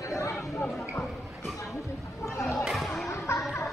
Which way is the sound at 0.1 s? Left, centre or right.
Left.